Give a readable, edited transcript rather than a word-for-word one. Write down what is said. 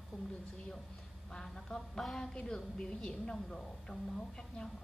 Cùng đường sử dụng và nó có ba cái đường biểu diễn nồng độ trong máu khác nhau.